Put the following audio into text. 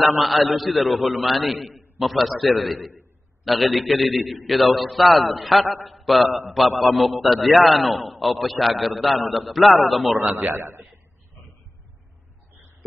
علامه آلوسي د روح المانی مفسر دی، هغه لیکلي دي چې د استاد حق په مقتدیانو او په شاګردانو د پلار او د مور نه زیات دی.